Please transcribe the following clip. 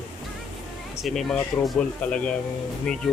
Kasi may mga trouble talagang medyo.